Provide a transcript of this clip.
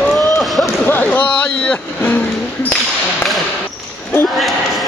哎呀！哦。